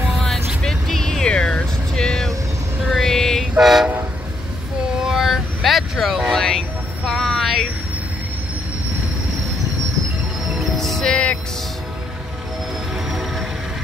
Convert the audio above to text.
1, 50 years, 2, 3, 4, Metrolink, 5, 6.